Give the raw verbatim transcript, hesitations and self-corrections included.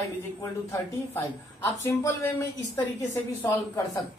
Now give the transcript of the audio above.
Is equal to thirty five. आप simple way में इस तरीके से भी सॉल्व कर सकते।